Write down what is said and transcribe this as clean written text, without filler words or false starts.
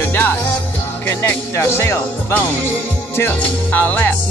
Dots connect our cell phones to our laptops.